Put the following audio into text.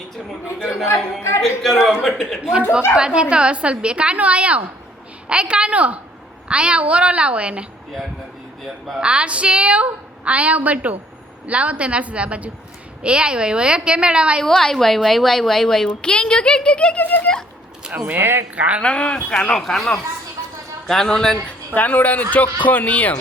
નીચે મોટું કરીને આમ કંઈક કરવા માંડે. એન પપ્પાથી તો અસલ બે. કાનો, આયા આવ. એ કાનો, આયા ઓરો લાવો એને. ધ્યાન નથી, ધ્યાન બહાર. આશિવ, આયા આવ બટુ, લાવો તેને. આશીષ, આ બાજુ. એ આવ્યો, આવ્યો, એ કેમેરામાં આવ્યો, આવ્યો, આવ્યો, આવ્યો, આવ્યો, આવ્યો, આવ્યો. ક્યાં ગયો, ક્યાં ગયો, ક્યાં ગયો, ક્યાં ગયો? મેં કાનો, કાનો, કાનો, કાનુડાનો ચોખ્ખો નિયમ.